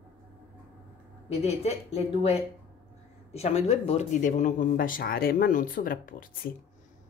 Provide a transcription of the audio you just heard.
Vedete, le due, diciamo, i due bordi devono combaciare, ma non sovrapporsi.